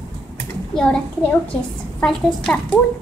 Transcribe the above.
Y ahora creo que falta esta última.